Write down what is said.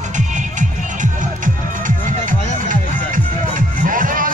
भजन गावे।